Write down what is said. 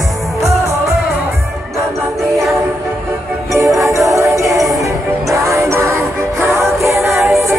Oh, mamma mia, here I go again. My, how can I resist?